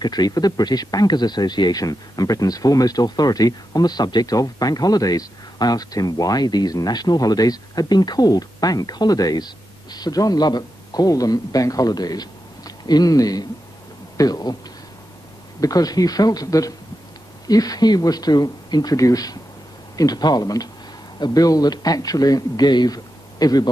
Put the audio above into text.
Secretary for the British Bankers Association and Britain's foremost authority on the subject of bank holidays. I asked him why these national holidays had been called bank holidays. Sir John Lubbock called them bank holidays in the bill because he felt that if he was to introduce into Parliament a bill that actually gave everybody